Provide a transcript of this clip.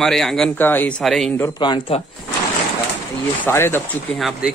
हमारे आंगन का ये सारे इंडोर प्लांट था, ये सारे दब चुके हैं, आप देख।